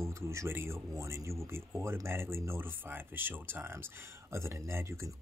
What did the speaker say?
Smooth Grooves Radio 1, and you will be automatically notified for showtimes. Other than that, you can